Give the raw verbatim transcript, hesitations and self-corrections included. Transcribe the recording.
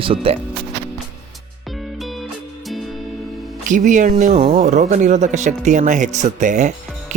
ಸುತ್ತೆ. ಕಿವಿ ಹಣ್ಣು ರೋಗ ನಿರೋಧಕ ಶಕ್ತಿಯನ್ನು ಹೆಚ್ಚಿಸುತ್ತೆ.